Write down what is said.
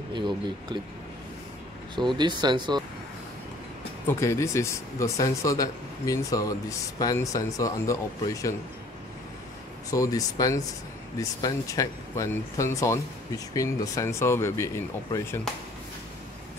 It will be clipped. So this sensor, okay, this is the sensor that means a dispense sensor under operation. So dispense check when turns on, which means the sensor will be in operation.